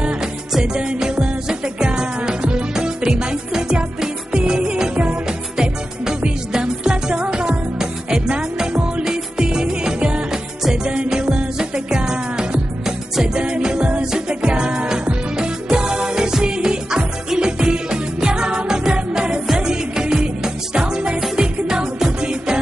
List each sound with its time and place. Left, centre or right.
0.7 s music: centre